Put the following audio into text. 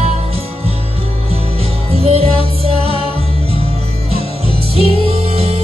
Wraca.